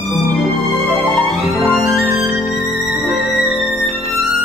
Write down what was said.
(no speech)